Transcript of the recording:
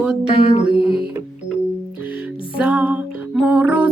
Ходили. За мороз.